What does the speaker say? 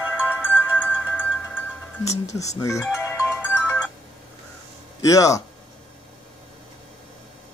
This nigga. Yeah.